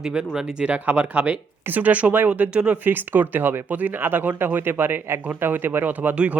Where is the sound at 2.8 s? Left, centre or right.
Right.